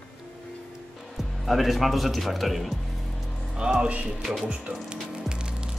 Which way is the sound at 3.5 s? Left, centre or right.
Centre.